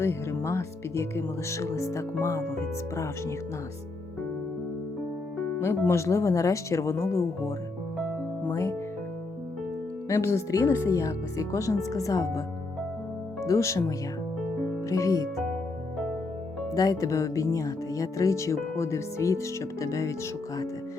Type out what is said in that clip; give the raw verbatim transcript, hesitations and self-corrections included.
Гримас, під якими лишилось так мало від справжніх нас. Ми б, можливо, нарешті рвонули у гори. Ми, ми б зустрілися якось, і кожен сказав би: "Душе моя, привіт. Дай тебе обійняти. Я тричі обходив світ, щоб тебе відшукати."